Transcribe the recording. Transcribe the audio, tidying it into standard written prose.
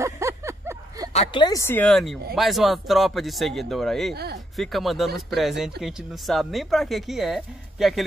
A Cleiciane, mais uma tropa de seguidor aí, fica mandando uns presentes que a gente não sabe nem pra que que é. Que é aquele